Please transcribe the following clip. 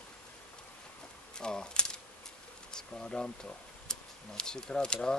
A skládám to na třikrát raz.